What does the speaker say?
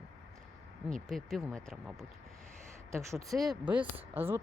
Ні, пів метра, мабуть. Так що це без азоту.